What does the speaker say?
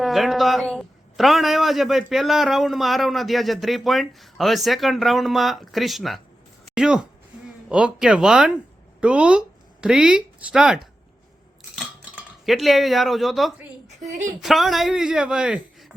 ગણ તો ત્રણ આવ્યા છે ભાઈ. પેલા રાઉન્ડમાં આરવના થયા છે 3 પોઈન્ટ. હવે સેકન્ડ રાઉન્ડમાં ક્રિષ્ના. શું? Okay, 1, 2, 3, start. કેટલી આવી છે આરવ, જો તો? ત્રણ આવી છે ભાઈ.